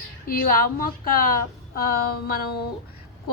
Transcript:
ఈ వాము మొక్క మనం.